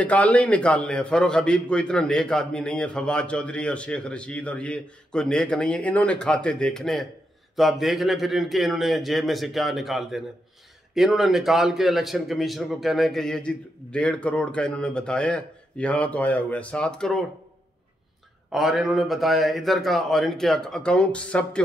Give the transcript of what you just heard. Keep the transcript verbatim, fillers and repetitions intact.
निकालने ही निकालने हैं। फर्रुख हबीब कोई इतना नेक आदमी नहीं है, फवाद चौधरी और शेख रशीद और ये कोई नेक नहीं है। इन्होंने खाते देखने हैं, तो आप देख लें फिर इनके इन्होंने जेब में से क्या निकाल देना है। इन्होंने निकाल के इलेक्शन कमीशन को कहना है कि ये जी डेढ़ करोड़ का इन्होंने बताया है, यहाँ तो आया हुआ है सात करोड़, और इन्होंने बताया इधर का, और इनके अकाउंट सबके।